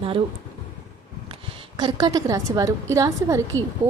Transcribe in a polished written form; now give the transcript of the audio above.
కర్కాటక రాశివారు. ఈ రాశి వారికి